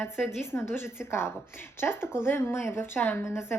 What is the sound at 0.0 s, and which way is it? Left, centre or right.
A woman's voice, left.